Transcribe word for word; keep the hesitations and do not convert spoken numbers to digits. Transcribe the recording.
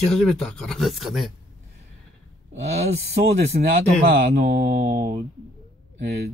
し始めたからですかね。あ、そうですね。あと、まあ、あの、えー。